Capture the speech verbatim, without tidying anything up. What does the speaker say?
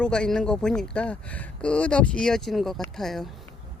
도로가 있는 거 보니까 끝없이 이어지는 것 같아요.